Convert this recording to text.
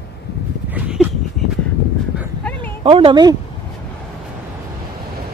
Oh, nami.